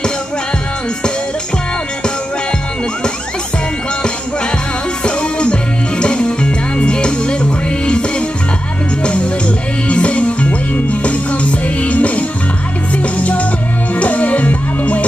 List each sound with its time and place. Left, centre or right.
5.0 s music: left
9.0 s music: left